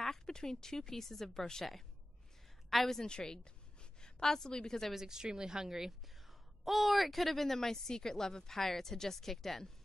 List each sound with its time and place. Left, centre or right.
0.0 s a woman's voice: centre
3.1 s a woman's voice: left
4.9 s speech: centre